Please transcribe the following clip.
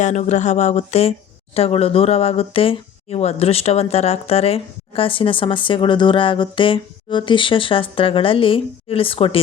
ಅನುಗ್ರಹವಾಗುತ್ತೆ, ಕಷ್ಟಗಳು ದೂರವಾಗುತ್ತೆ, ನೀವು ಅದೃಷ್ಟವಂತರಾಗ್ತಾರೆ, ಹಣಕಾಸಿನ ಸಮಸ್ಯೆಗಳು ದೂರ ಆಗುತ್ತೆ. ಜ್ಯೋತಿಷ್ಯ ಶಾಸ್ತ್ರಗಳಲ್ಲಿ ತಿಳಿಸ್ಕೊಟ್ಟಿದ್ದಾರೆ.